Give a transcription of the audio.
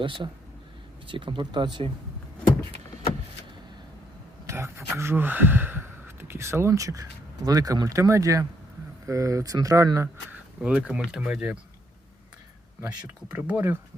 Колеса в цій комплектації. Так, покажу такий салончик. Велика мультимедіа, центральна, велика мультимедіа на щитку приборів.